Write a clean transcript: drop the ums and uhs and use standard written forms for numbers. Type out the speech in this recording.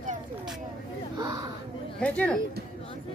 खेचे ना।